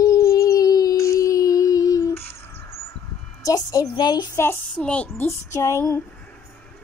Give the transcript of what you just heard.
Just a very fast snake, this giant.